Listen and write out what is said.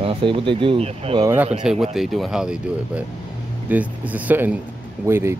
I'll say what they do. Well, I'm not going to tell you what they do and how they do it, but there's a certain way they